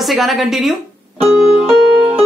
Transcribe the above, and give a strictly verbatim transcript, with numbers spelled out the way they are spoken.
से गाना कंटिन्यू।